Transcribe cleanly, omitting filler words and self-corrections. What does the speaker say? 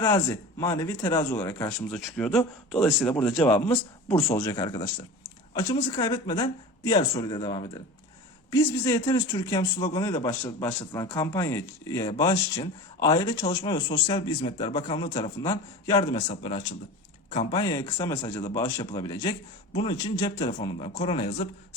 Terazi, manevi terazi olarak karşımıza çıkıyordu. Dolayısıyla burada cevabımız Bursa olacak arkadaşlar. Açımızı kaybetmeden diğer soruyla devam edelim. Biz bize yeteriz Türkiye'm sloganıyla başlatılan kampanyaya bağış için Aile Çalışma ve Sosyal Hizmetler Bakanlığı tarafından yardım hesapları açıldı. Kampanyaya kısa mesajla da bağış yapılabilecek. Bunun için cep telefonundan korona yazıp